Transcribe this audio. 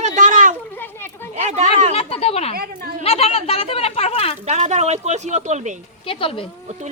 দাঁড়াও, এই দাঁড়াও। দাঁড়াতে দেবো না, না দাঁড়াতে হবে না, পারবো না। দাঁড়া দাঁড়া, ওই কলসিও তুলবে। কে তুলবে? ও।